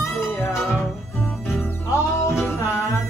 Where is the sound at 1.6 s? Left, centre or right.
Left.